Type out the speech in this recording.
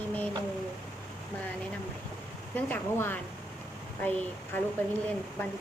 เมนู มาแนะนำใหม่ เนื่องจากเมื่อวาน ไปพาลูกไปวิ่งเล่นบ้าน